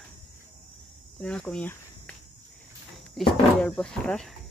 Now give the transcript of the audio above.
Tiene la comida. Listo, ya lo puedo cerrar.